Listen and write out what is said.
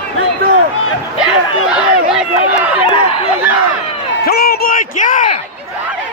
Come on, Blake, yeah!